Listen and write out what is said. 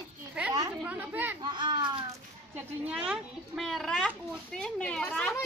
Ya. Jadinya merah, putih, merah.